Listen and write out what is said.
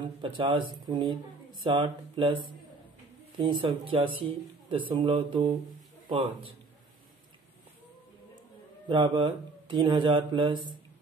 50 गुणित 60 प्लस 381.25 बराबर 3000 प्लस।